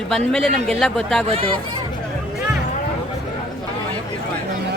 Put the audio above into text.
ಬಂದಮೇಲೆ ನಮಗೆಲ್ಲ ಗೊತ್ತಾಗೋದು.